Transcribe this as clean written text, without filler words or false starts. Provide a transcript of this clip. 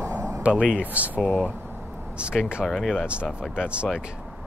beliefs, for skin color, any of that stuff. Like, that's like